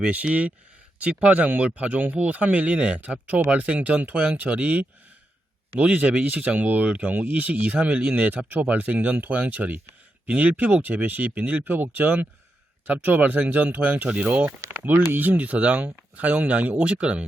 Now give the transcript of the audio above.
시 직파작물 파종 후 3일 이내 잡초 발생 전 토양 처리, 노지 재배 이식작물 경우 이식 2, 3일 이내 잡초 발생 전 토양 처리, 비닐 피복 재배 시 비닐 피복 전 잡초 발생 전 토양 처리로 물 20리터당 사용량이 50g입니다.